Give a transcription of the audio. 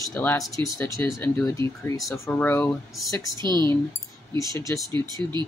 The last 2 stitches and do a decrease. So for row 16, you should just do 2